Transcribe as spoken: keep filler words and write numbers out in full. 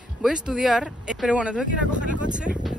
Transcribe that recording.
Voy a estudiar, pero bueno, tengo que ir a coger el coche.